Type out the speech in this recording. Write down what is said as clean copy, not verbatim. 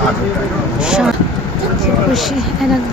Khushi.